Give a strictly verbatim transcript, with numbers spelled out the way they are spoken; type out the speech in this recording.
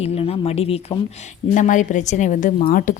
இல்லைன்னா மடி வீக்கம், இந்த மாதிரி பிரச்சனை வந்து மாட்டுக்கு.